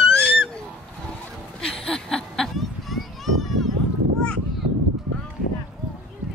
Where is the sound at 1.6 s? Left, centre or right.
Centre.